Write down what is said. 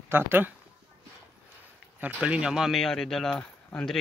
Tată, iar pe linia mamei are de la Andrei.